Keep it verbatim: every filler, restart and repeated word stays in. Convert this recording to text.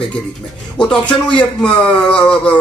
के बीच में। वो तो ऑप्शन हुई है।